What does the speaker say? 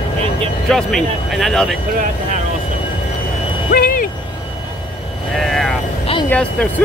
Trust me, and I love it. Put it out the hat also. Whee! Yeah. And yes, they're